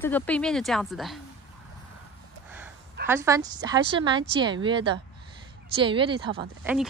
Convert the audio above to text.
这个背面就这样子的，还是蛮简约的，简约的一套房子。哎，你。